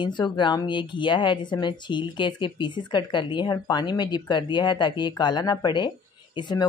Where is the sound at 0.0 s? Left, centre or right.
Left.